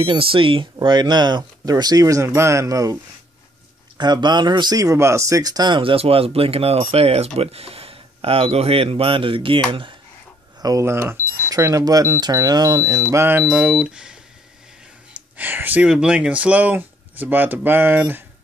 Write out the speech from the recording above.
You can see right now the receiver's in bind mode. I bound the receiver about 6 times. That's why it's blinking all fast, but I'll go ahead and bind it again. Hold on. Trainer button, turn it on in bind mode. Receiver's blinking slow. It's about to bind.